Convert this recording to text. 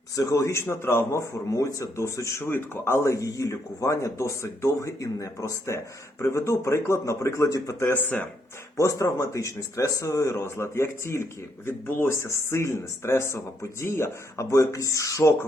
Психологічна травма формується досить швидко, але її лікування досить довге і непросте. Приведу приклад на прикладі ПТСР. Посттравматичний стресовий розлад. Як тільки відбулося сильна стресова подія або якийсь шок.